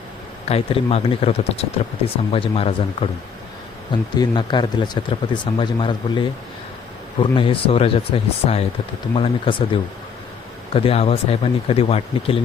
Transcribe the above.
काहीतरी मागणी करत होते छत्रपती संभाजी महाराजांकडून, पण ती नकार दिला. छत्रपती संभाजी महाराज बोलले, पूर्ण हे स्वराज्याचा हिस्सा आहे, तर ते तुम्हाला मी कसं देऊ? कधी आबासाहेबांनी कधी वाटणी केली.